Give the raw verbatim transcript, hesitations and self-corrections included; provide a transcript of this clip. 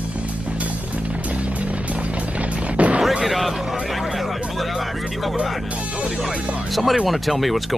Break it up. Somebody want to tell me what's going